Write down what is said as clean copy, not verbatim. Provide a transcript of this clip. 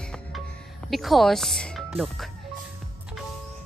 Because, look.